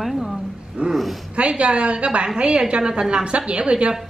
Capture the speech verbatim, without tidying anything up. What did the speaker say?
Quá ngon. Mm. Thấy cho các bạn thấy Jonathan làm sốt dẻo ghê chưa?